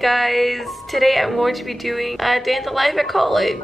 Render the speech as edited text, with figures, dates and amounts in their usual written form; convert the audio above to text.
Guys, today I'm going to be doing a day in the life at college.